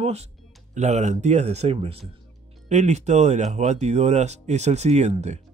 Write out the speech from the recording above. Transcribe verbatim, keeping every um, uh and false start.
La garantía es de seis meses. El listado de las batidoras es el siguiente.